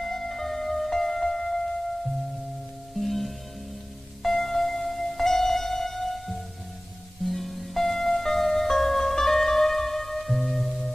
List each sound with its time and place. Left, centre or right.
0.0 s music: centre
3.0 s music: centre